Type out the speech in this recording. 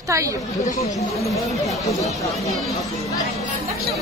طيب.